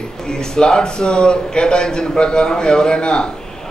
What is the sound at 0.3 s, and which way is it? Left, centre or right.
A man's voice, left.